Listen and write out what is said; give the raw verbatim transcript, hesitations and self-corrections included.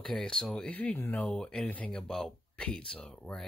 Okay, so if you know anything about pizza, right?